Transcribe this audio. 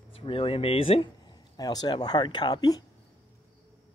It's really amazing. I also have a hard copy.